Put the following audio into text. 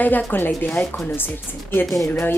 Con la idea de conocerse y de tener una vida.